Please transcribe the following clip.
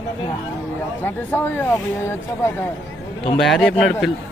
96 చెప్పినాడు.